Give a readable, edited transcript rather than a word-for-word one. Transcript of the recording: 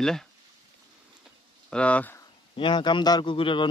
र यहाँ कामदारको कुरा गर्नु।